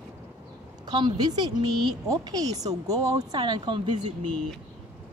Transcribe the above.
Come visit me. Okay, so go outside and come visit me.